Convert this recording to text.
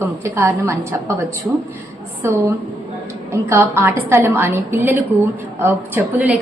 ముఖ్య కారణం అని చెప్పవచ్చు. సో ఇంకా ఆట స్థలం అని, పిల్లలకు చెప్పులు లేక.